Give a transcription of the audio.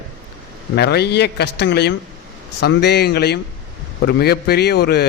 நிறைய கஷ்டங்களையும் சந்தேகங்களையும் ஒரு மிகப்பெரிய ஒரு